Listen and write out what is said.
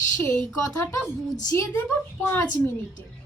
সেই কথাটা বুঝিয়ে দেব 5 মিনিটে।